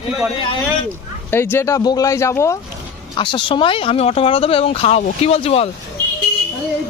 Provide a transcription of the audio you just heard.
কি করে এই যেটা বোগলাই যাব, আসার সময় আমি অটো ভাড়া দেবো এবং খাওয়াবো। কি বলছি বল?